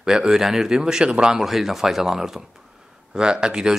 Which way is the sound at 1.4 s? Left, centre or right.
Centre.